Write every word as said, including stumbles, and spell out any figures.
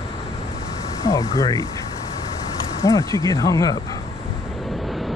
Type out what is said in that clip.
Oh, great. Why don't you get hung up?